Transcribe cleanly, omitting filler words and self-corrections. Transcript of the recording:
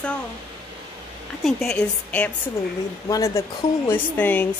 So I think that is absolutely one of the coolest things.